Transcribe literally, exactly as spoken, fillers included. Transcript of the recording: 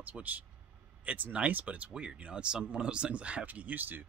Which it's nice, but it's weird. You know, it's some one of those things I have to get used to.